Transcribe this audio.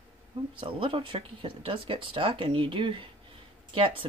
It's a little tricky because it does get stuck and you do get some